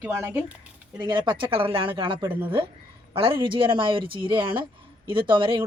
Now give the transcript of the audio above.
ാണെങ്കിൽ ഇതിങ്ങനെ പച്ച കളറിലാണ് കാണപ്പെടുന്നത്. വളരെ രുചികരമായ ഒരു ചീരയാണ് ഇത്. തുമരയും.